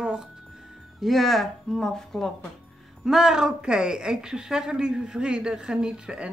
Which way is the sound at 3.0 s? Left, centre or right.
Centre.